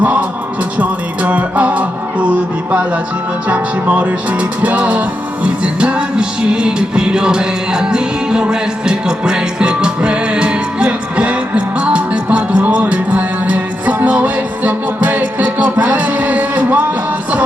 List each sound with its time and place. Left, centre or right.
0.0 s music: right